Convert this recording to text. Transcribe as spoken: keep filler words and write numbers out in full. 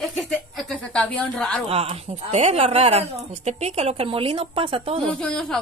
Es que este, es que este está bien raro. Ah, usted es la rara. Usted pique lo que el molino pasa todo. No tiene sabor.